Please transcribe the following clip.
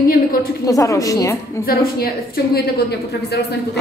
Wyjmiemy kolczyki, to zarośnie. Nic, zarośnie, w ciągu jednego dnia potrafi zarosnąć.